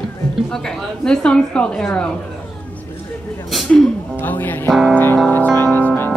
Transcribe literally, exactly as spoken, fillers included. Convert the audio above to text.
Okay, this song's called Arrow. Oh yeah, yeah, okay, that's right, that's right.